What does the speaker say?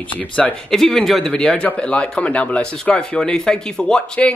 YouTube. So if you've enjoyed the video, drop it a like, comment down below, subscribe if you're new. Thank you for watching.